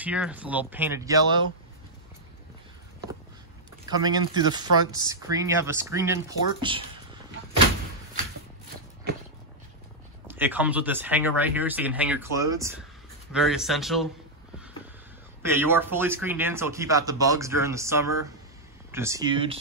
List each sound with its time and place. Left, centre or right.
0.0 s speech: centre
3.8 s speech: centre
10.2 s speech: centre
15.5 s speech: centre